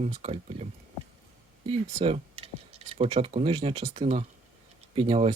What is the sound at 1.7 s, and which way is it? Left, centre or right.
Speech, right.